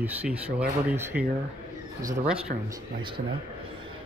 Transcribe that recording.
You see celebrities here. These are the restrooms. Nice to know.